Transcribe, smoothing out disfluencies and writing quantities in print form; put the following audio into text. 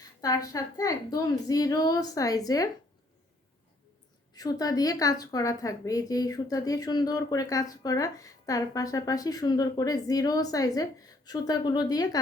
তার সাথে একদম জিরো সাইজের সুতা দিয়ে কাজ করা থাকবে। এই যে সুতা দিয়ে সুন্দর করে কাজ করা, তার পাশাপাশি সুন্দর করে জিরো সাইজের সুতাগুলো দিয়ে।